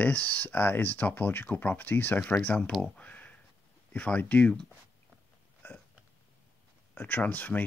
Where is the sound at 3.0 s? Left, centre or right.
Left.